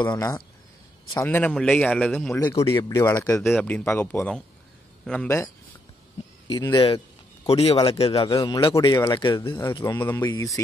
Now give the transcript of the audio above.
போகிறோன்னா சந்தன முல்லை அல்லது முல்லைக்கொடி எப்படி வளர்க்குறது அப்படின்னு பார்க்க போகிறோம். நம்ம இந்த கொடியை வளர்க்குறது, அதாவது முல்லைக்கொடியை வளர்க்குறது அது ரொம்ப ரொம்ப ஈஸி.